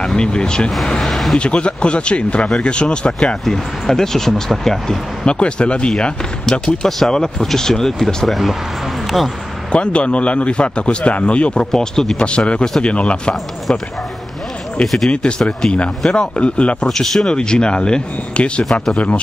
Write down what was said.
Anni invece dice cosa c'entra, perché sono staccati, adesso sono staccati, ma questa è la via da cui passava la processione del Pilastrello. Ah. Quando l'hanno rifatta quest'anno io ho proposto di passare da questa via, non l'hanno fatto, vabbè, effettivamente è strettina, però la processione originale, che si è fatta per non